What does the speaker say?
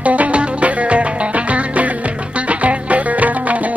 (no speech)